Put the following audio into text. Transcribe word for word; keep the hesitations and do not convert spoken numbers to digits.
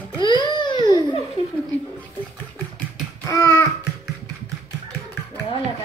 Mm. Ah. Wala.